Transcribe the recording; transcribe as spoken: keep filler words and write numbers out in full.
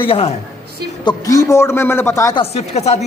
यहाँ है। तो कीबोर्ड में मैंने बताया था शिफ्ट के साथ।